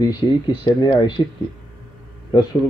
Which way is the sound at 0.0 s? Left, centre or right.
Centre.